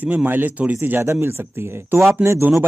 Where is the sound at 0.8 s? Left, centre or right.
Right.